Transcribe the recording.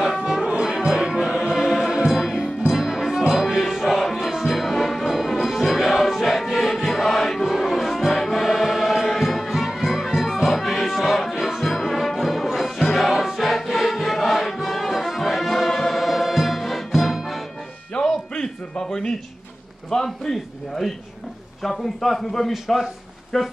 Cui, măi, măi. Stopii și burtuși, beau șete de haiduși, măi, măi. Stopii și burtuși, beau șete de haiduși, măi, măi. Ia opriți-vă, voinici, că v-am prins bine aici. Și acum stați, nu vă mișcați, că